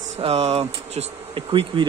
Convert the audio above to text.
Just a quick video.